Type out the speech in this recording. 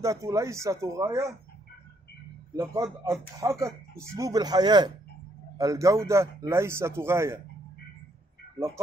ليست غاية، لقد أضحكت أسلوب الحياة. الجودة ليست غاية. لقد.